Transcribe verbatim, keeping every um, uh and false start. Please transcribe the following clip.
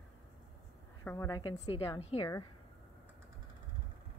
From what I can see down here.